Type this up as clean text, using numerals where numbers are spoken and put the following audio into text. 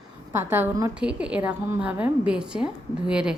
পাতাগুলো ঠিক এরকমভাবে বেছে ধুয়ে রেখে।